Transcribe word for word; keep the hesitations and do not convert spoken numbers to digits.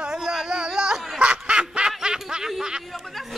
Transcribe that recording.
La, la, la. Before I even knew you, Leo, but that's